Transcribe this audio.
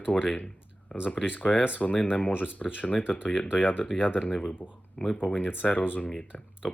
Території Запорізької АЕС вони не можуть спричинити ядерний вибух. Ми повинні це розуміти.